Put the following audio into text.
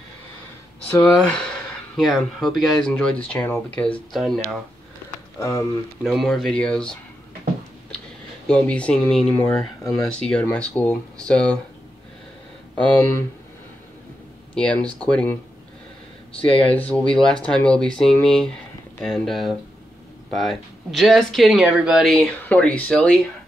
So, yeah, hope you guys enjoyed this channel because it's done now. No more videos. You won't be seeing me anymore unless you go to my school. So, yeah, I'm just quitting. So yeah, guys, this will be the last time you'll be seeing me, and, bye. Just kidding, everybody. What are you, silly?